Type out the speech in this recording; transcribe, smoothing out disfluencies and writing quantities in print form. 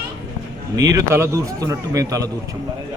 మీరు తలదూరుస్తున్నట్టు మేము తలదూర్చాం.